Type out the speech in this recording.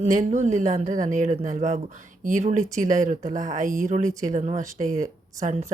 ನೆಲ್ಲುಲ್ಲಿಲ್ಲ ಅಂದರೆ ನಾನು ಹೇಳಿದ್ನಲ್ವ, ಈರುಳ್ಳಿ ಚೀಲ ಇರುತ್ತಲ್ಲ, ಆ ಈರುಳ್ಳಿ ಚೀಲನೂ ಅಷ್ಟೇ ಸಣ್ಣ.